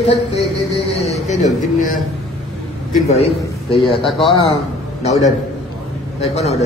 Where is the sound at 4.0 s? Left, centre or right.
Centre.